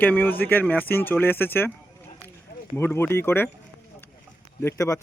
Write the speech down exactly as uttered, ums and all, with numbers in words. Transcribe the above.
কে মিউজিকের মেশিন চলে এসেছে ভুটভুটি করে, দেখতে পাচ্ছেন।